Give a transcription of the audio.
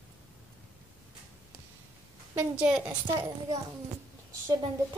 Staram się będę.